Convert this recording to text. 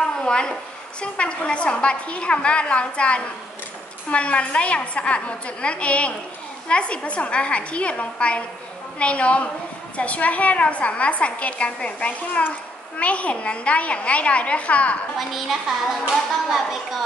ม้วน ซึ่งเป็นคุณสมบัติที่ทำให้ล้างจาน มันๆได้อย่างสะอาดหมดจดนั่นเอง และสีผสมอาหารที่หยดลงไปในนม จะช่วยให้เราสามารถสังเกตการเปลี่ยนแปลงที่มองไม่เห็นนั้นได้อย่างง่ายดายด้วยค่ะ วันนี้นะคะเราก็ต้องลาไปก่อน